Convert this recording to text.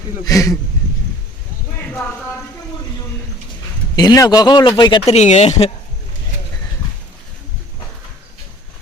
என்ன குகவுல போய் கத்துறீங்க?